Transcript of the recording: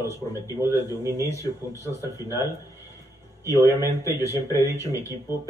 Los prometimos desde un inicio, juntos hasta el final. Y obviamente yo siempre he dicho, mi equipo.